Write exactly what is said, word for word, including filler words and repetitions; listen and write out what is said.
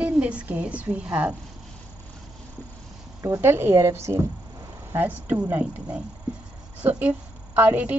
In this case we have total A R F C as two ninety-nine. So if R eighty